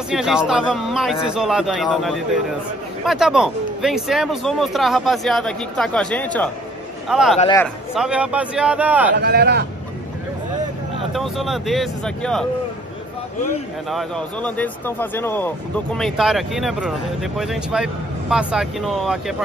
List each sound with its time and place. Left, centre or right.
0.1 s speech: centre
7.3 s a man's voice: centre
7.6 s speech: centre
9.1 s speech: right
11.1 s speech: centre
13.8 s speech: centre